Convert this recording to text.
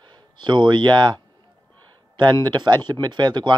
So yeah. Then the defensive midfielder